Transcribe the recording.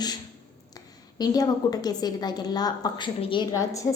India ಒಕ್ಕೂಟಕ್ಕೆ ಸೇರಿದ ಎಲ್ಲ ಪಕ್ಷಗಳಿಗೆ ರಾಜ್ಯ.